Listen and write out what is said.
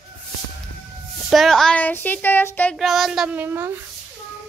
Pero Alencito, ya estoy grabando a mi mamá.